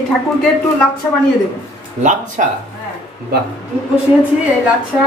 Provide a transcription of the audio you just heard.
ঠাকুরকে একটু লাচ্ছা বানিয়ে দেবো। লাচ্ছা? হ্যাঁ। বাহ। দুধ বসিয়েছি, এই লাচ্ছা।